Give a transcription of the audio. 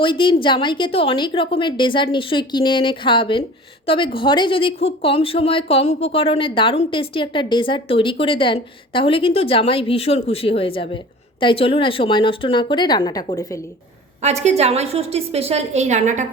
ওই দিন জামাইকে তো অনেক রকমের ডেজার্ট নিশ্চয়ই কিনে এনে খাওয়াবেন, তবে ঘরে যদি খুব কম সময় কম উপকরণে দারুণ টেস্টি একটা ডেজার্ট তৈরি করে দেন তাহলে কিন্তু জামাই ভীষণ খুশি হয়ে যাবে। তাই চলুন আর সময় নষ্ট না করে রান্নাটা করে ফেলি। আজকে জামাই ষষ্ঠী স্পেশাল এই রান্নাটা।